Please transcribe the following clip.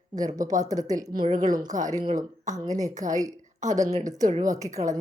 ഗർഭപാത്രത്തിൽ മുഴകളും കാര്യങ്ങളും അങ്ങനെയൊക്കെ ആയി അതങ്ങെടുത്തൊഴിവാക്കി കളഞ്ഞു.